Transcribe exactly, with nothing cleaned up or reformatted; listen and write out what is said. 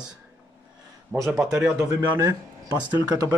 Może bateria do wymiany? Pastylkę to